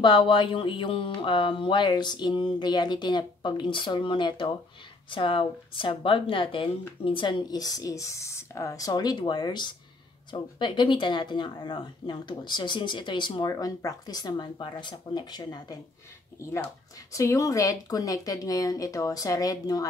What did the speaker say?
Bawa yung iyong wires in reality na pag-install mo nito sa bulb natin, minsan is solid wires. So, gamitan natin ng tools. So, since ito is more on practice naman para sa connection natin ng ilaw. So, yung red, connected ngayon ito sa red ng